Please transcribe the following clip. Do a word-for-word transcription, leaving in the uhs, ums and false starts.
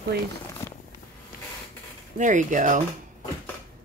Please. There you go.